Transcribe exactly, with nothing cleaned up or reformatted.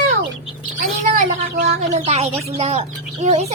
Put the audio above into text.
Kanina nga nakakuha ko ng tae kasi na, yung isa.